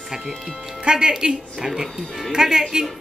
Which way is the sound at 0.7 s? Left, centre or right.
Right.